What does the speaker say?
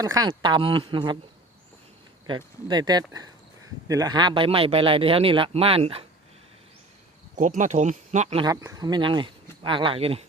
อนข้างต่ำนะครับ ก็ได้แต่ นี่แหละหาใบไม้ใบไรแถวนี้ละม่าน กบมาถมเนาะนะครับไม่ยังนี่อากหลากอยู่นี่